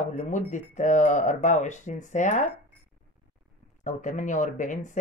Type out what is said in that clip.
لمدة 24 ساعة أو 48 ساعة.